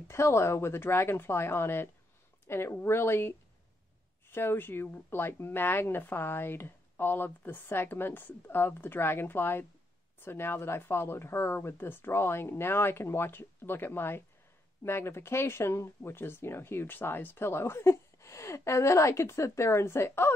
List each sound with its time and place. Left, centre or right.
0.1 s speech: left